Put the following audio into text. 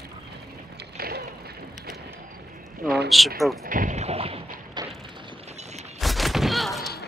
Je sais pas.